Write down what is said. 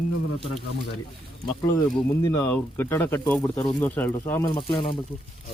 ಹಂಗಂದ್ರೆ ಆ ಥರ ಕಾಮಗಾರಿ ಮಕ್ಕಳು ಮುಂದಿನ ಅವ್ರು ಕಟ್ಟಡ ಕಟ್ಟು ಹೋಗ್ಬಿಡ್ತಾರೆ ಒಂದು ವರ್ಷ 2 ವರ್ಷ, ಆಮೇಲೆ ಮಕ್ಳು ಏನಾಗಬೇಕು?